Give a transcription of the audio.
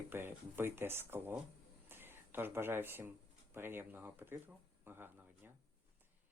Бите скло. Тож бажаю всім приємного апетиту, гарного дня.